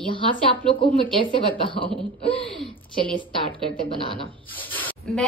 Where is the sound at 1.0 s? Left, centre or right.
Centre.